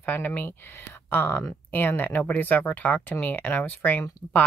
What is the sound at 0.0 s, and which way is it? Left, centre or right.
Speech, left.